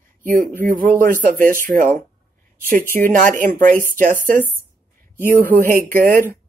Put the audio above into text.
You rulers of Israel, should you not embrace justice? You who hate good,